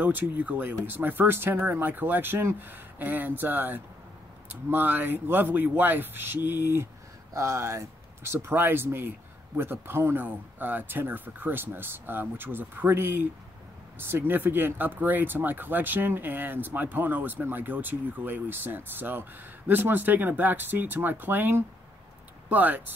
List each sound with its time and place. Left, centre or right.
0.0 s speech: right